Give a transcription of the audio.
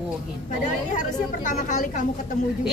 Gitu. Padahal ini harusnya pertama kali kamu ketemu juga.